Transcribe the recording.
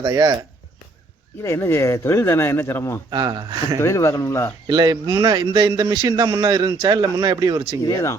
ஐயா? இல்லை, என்ன தொழில் தானே, என்ன சிரமம்? தொழில் பார்க்கணும்ல. இல்லை, முன்ன இந்த மிஷின் தான் முன்ன இருந்துச்சா, இல்லை முன்ன எப்படி உரிச்சிங்க? இதே தான்.